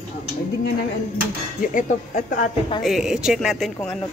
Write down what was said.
Hindi nga namin, ano, ito ate, pa. I-check natin kung ano.